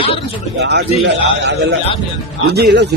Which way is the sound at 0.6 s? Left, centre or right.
Right.